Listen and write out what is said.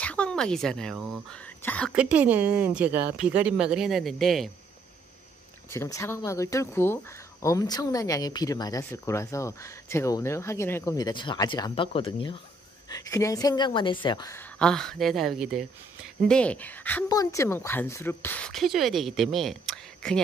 차광막이잖아요. 저 끝에는 제가 비가림막을 해놨는데 지금 차광막을 뚫고 엄청난 양의 비를 맞았을 거라서 제가 오늘 확인할 겁니다. 저 아직 안 봤거든요. 그냥 생각만 했어요. 아, 내 다육이들. 근데 한 번쯤은 관수를 푹 해줘야 되기 때문에 그냥.